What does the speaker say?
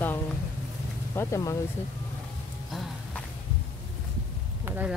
Toàn quá trời mọi người xem. Ở đây là.